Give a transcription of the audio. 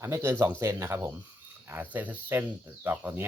ไม่เกิน2 เซนนะครับผม เส้นตอกตอนนี้